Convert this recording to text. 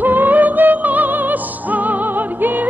Թող աշխարհ։